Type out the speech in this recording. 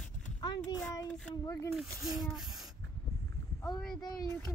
On the ice, and we're gonna camp. Over there you can.